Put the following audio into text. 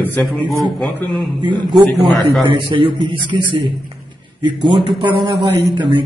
Sempre um gol contra não E um gol contra, então isso aí eu queria esquecer. E contra o Paranavaí também.